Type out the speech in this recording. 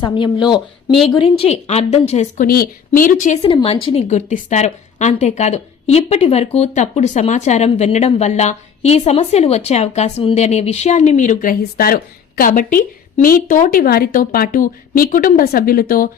సమయంలో మీ గురించి అర్థం చేసుకుని మీరు చేసిన మంచిని గుర్తిస్తారు. అంతేకాదు, ఇప్పటి వరకు తప్పుడు సమాచారం వినడం వల్ల ఈ సమస్యలు వచ్చే అవకాశం ఉంది అనే విషయాన్ని మీరు గ్రహిస్తారు. కాబట్టి మీ తోటి వారితో పాటు మీ కుటుంబ సభ్యులతో